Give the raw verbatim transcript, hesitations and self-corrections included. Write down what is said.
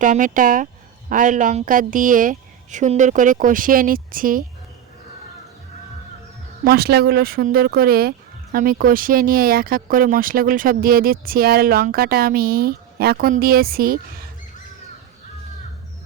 Tomato আর লঙ্কা দিয়ে সুন্দর করে কষিয়ে নিচ্ছি। মশলাগুলো সুন্দর করে আমি কষিয়ে নিয়ে এক এক করে মশলাগুলো সব দিয়ে দিচ্ছি। আর লঙ্কাটা আমি এখন দিয়েছি।